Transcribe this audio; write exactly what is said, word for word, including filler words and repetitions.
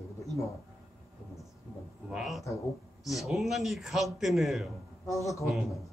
けど、今は、今まあ、おそんなに変わってねえよ。あ、そう変わってない。